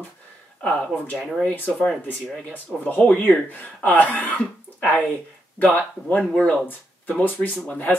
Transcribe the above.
Over January so far, this year, I guess, over the whole year, I got one world, the most recent one that has